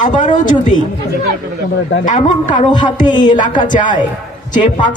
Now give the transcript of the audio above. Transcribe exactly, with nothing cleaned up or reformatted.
আবারও যদি এমন কারো হাতে এই এলাকা যায় যে।